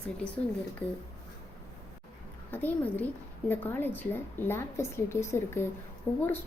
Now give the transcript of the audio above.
ஃபெசிலிட்டிஸும் இங்கே இருக்குது. அதே மாதிரி இந்த காலேஜில் லேப் ஃபெசிலிட்டிஸும் இருக்குது. ஒவ்வொரு.